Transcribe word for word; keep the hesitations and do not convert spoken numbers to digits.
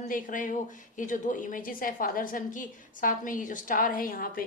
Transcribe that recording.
देख रहे हो, ये जो दो इमेजेस है फादर सन की, साथ में ये जो स्टार है यहाँ पे।